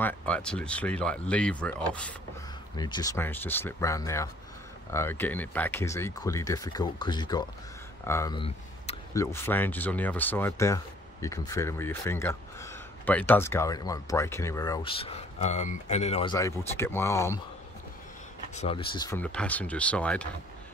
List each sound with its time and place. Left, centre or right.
0.0 s speech: centre
2.7 s speech: centre
8.1 s a sound: centre
9.2 s speech: centre
18.5 s speech: left; by 20.2 s centre